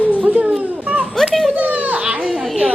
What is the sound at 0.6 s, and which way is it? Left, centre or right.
Children playing, right.